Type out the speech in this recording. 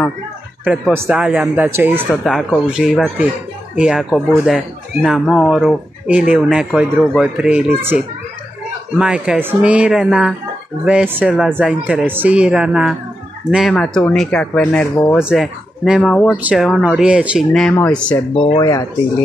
Pretpostavljam da će isto tako uživati i ako bude na moru ili u nekoj drugoj prilici. Majka je smirena, vesela, zainteresirana, nema tu nikakve nervoze, nema uopće ono riječi nemoj se bojati ili.